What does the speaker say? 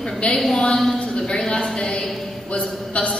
From day one to the very last day was busting.